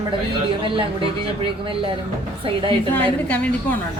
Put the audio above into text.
നമ്മുടെ വീഡിയോ എല്ലാം കൂടെ കഴിഞ്ഞപ്പോഴേക്കും എല്ലാരും സൈഡായിട്ട് എടുക്കാൻ വേണ്ടി പോണോ.